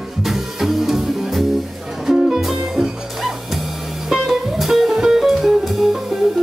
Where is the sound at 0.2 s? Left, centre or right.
Centre.